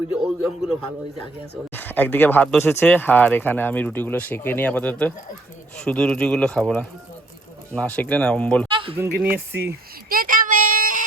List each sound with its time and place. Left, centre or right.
0.1 s speech: centre
8.7 s a sound: right
9.0 s speech: centre
10.1 s child singing: right